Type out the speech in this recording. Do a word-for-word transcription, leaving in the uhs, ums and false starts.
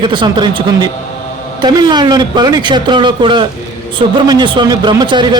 సంతరించుకుంది. తమిళనాడులోని పళని క్షేత్రంలో కూడా సుబ్రహ్మణ్య స్వామి బ్రహ్మచారిగా.